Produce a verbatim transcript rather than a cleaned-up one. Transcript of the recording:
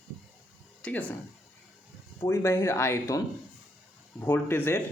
ঠিক আছে? পরিবাহীর আয়তন ভোল্টেজের।